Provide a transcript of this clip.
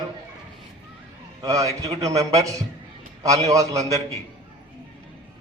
Executive members, colony వాసులందరికీ.